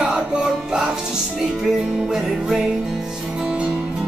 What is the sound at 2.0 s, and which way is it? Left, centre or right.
Music, centre.